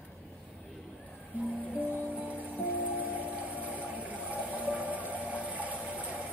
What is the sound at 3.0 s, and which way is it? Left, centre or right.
Vehicle, right.